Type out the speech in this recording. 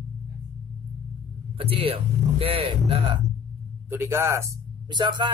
Kecil. Oke, dah. Itu digas. Misalkan.